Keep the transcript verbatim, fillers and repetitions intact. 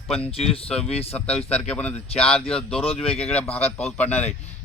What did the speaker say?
पंचवीस, सव्वीस, सत्तावीस तारखेपर्यंत चार दिवस दररोज वेगवेगळ्या भागात पाऊस पडणार आहे.